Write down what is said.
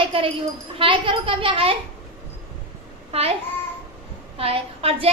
करेगी वो। हाय करो काव्या, हाय हाय हाय। और जय।